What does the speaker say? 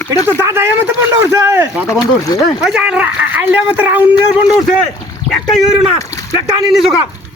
এটা তো দাদা আমার তো বন্ধ করছে। দাদা বন্ধ করছে। ওই যে আইলে আমার তো রাউন্ড বন্ধ করছে। একটা ইউরো না, একটা আনি নি জোকা।